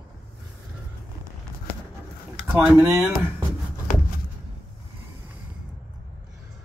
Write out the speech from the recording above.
Climbing in.